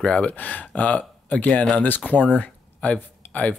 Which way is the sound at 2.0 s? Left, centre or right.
Left.